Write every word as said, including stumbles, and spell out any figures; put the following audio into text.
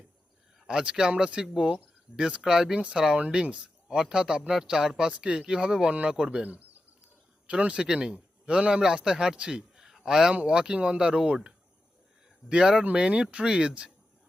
আজকে আমরা শিখব ডেসক্রাইবিং সারাউন্ডিংস, অর্থাৎ আপনার চারপাশকে কীভাবে বর্ণনা করবেন। চলুন শিখে নিই। ধরুন আমি রাস্তায় হাঁটছি। I am walking on the road. There are many trees.